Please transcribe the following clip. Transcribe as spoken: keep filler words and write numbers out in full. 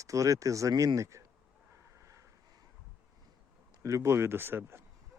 Створити замінник любові до себе.